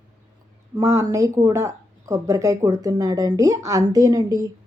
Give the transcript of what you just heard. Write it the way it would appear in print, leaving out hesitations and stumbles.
మా అన్నయ్య కూడా కొబ్బరికాయ కొడుతున్నాడండి. అంతేనండి.